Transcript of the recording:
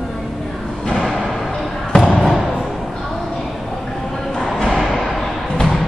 Now. If call again or go online.